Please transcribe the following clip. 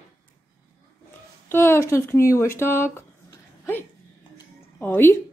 Też tęskniłeś, tak? Hej. Oj.